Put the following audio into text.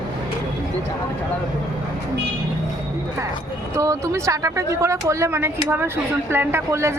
হ্যাঁ, তো তুমি স্টার্ট আপটা কী করে করলে, মানে কীভাবে প্ল্যানটা করলে?